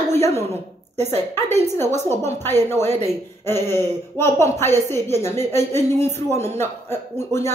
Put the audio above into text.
Woyɛ no te sɛ adɛn nti na ɛwɔ sɛ wɔbɔ mpaeɛ na wɔyɛ dɛn, wɔbɔ mpaeɛ sɛ ebi Nyame enyi wo mfiri hɔnom na onya.